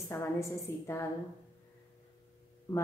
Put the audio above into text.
Estaba necesitado.